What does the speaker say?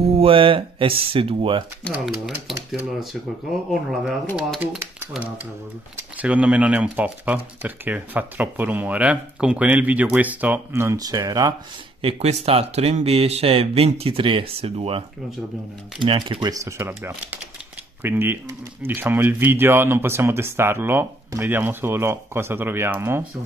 S2. Allora, infatti, allora c'è qualcosa, o non l'aveva trovato o è un'altra cosa. Secondo me non è un pop perché fa troppo rumore. Comunque nel video questo non c'era e quest'altro invece è 23S2. Che non ce l'abbiamo neanche. Neanche questo ce l'abbiamo. Quindi diciamo il video non possiamo testarlo, vediamo solo cosa troviamo.